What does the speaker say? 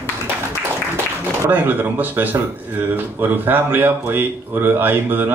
படம் எங்களுக்கு ரொம்ப ஸ்பெஷல். இது ஒரு ஃபேமிலியாக போய் ஒரு 50 நாள்.